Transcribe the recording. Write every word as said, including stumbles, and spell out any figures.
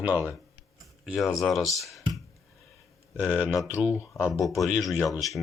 Погнали. Я зараз е, натру або поріжу яблучки.